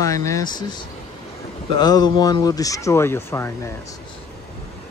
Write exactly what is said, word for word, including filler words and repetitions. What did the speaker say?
Finances. The other one will destroy your finances.